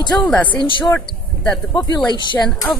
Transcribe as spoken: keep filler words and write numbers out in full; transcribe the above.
He told us, in short, that the population of